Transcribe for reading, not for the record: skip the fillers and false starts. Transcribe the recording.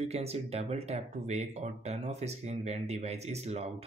You can see double tap to wake or turn off screen when device is locked.